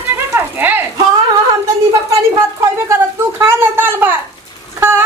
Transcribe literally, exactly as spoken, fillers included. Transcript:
नहीं खा के। हाँ हाँ हम तो नीमक पानी भात खइबे करब, तू खा ना दाल भात खा।